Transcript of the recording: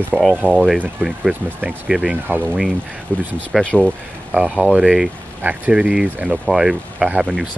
For all holidays, including Christmas, Thanksgiving, Halloween. We'll do some special holiday activities, and they'll probably have a new